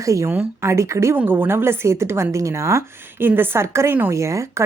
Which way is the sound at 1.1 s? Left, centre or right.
Right.